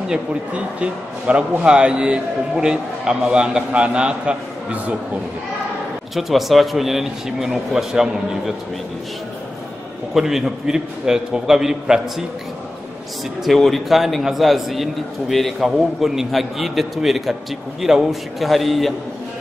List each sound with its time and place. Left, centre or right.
0.7 s a man's voice: centre
6.1 s a man's voice: centre
10.1 s a man's voice: centre
13.4 s a man's voice: centre